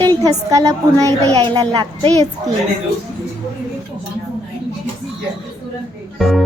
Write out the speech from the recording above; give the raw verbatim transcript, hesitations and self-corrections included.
ठसकाला पुन्हा एकदा यायला लागतंयच की.